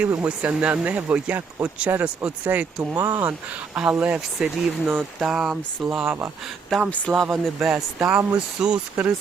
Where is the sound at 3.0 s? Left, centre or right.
Right.